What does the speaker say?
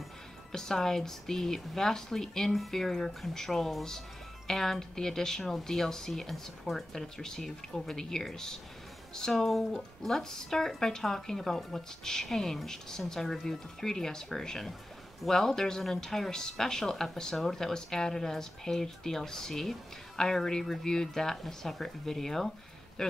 besides the vastly inferior controls and the additional DLC and support that it's received over the years. So let's start by talking about what's changed since I reviewed the 3DS version. Well, there's an entire special episode that was added as paid DLC. I already reviewed that in a separate video. There's